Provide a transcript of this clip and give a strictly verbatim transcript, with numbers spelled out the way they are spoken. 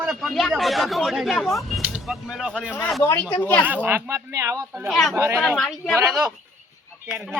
પગ મેલો ખાલી અમારા. દોડી કેમ ગયા છો? ભાગમાં તમે આવો તમે. એ આ છોકરા મારી ગયા. અત્યારે.